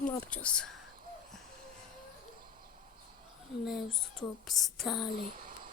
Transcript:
Ne yapacağız? New Stop Style.